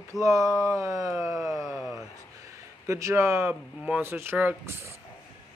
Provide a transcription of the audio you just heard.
Applause. Good job, monster trucks.